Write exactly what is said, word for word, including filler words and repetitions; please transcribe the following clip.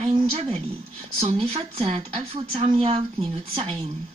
جبلي، صنفت سنة ألف وتسعمئة واثنين وتسعين.